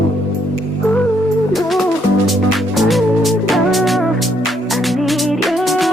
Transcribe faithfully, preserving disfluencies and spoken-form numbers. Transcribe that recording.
I need you.